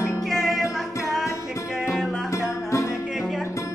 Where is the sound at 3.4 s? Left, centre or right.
Left.